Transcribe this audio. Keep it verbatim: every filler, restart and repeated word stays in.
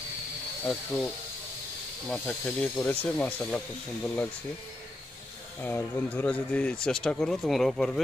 একটু মাথা খেলিয়ে করেছে, মাশাআল্লাহ খুব সুন্দর লাগছে। আর বন্ধুরা যদি চেষ্টা করো তোমরাও পারবে।